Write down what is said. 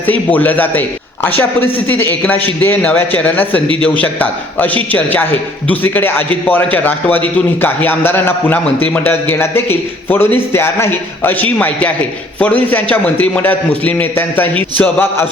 बोललं जात आहे. अशा परिस्थितीत एकनाथ शिंदे हे नव्या चेहऱ्यांना संधी देऊ शकतात अशी चर्चा आहे. दुसरीकडे अजित पवारांच्या राष्ट्रवादीतून काही आमदारांना पुन्हा मंत्रिमंडळात घेण्यात देखील फडणवीस तयार नाही अशी माहिती आहे. फडणवीस यांच्या मंत्रिमंडळात मुस्लिम नेत्यांचाही सहभाग.